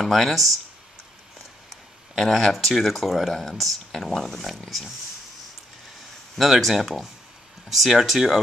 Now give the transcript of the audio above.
Minus, and I have 2 of the chloride ions and 1 of the magnesium. Another example, Cr2O